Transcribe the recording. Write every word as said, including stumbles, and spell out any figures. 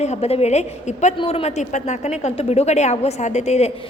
ಹಬ್ಬದ ವೇಳೆ ಇಪ್ಪತ್ತ್ಮೂರು ಮತ್ತು ಇಪ್ಪತ್ತ್ನಾಲ್ಕನೇ ಕಂತು ಬಿಡುಗಡೆ ಆಗುವ ಸಾಧ್ಯತೆ ಇದೆ.